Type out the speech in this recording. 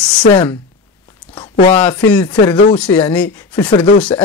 السام. وفي الفردوس، يعني في الفردوس.